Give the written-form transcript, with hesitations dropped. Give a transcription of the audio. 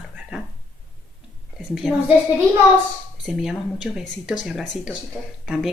¿Verdad? Les enviamos, Nos despedimos. Les enviamos muchos besitos y abracitos. También.